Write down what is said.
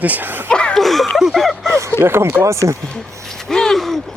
В якому класі?